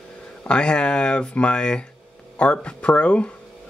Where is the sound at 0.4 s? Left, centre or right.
Left.